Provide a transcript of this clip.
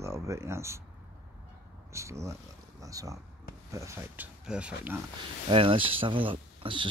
A little bit, that's perfect, perfect now. Right, let's just have a look. Let's just